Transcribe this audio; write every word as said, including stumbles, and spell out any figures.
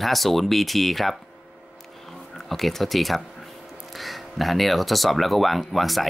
ห้าศูนย์ บี ที ครับ โอเค โทษทีครับ นะฮะนี่เราก็ทดสอบแล้วก็วางวางสาย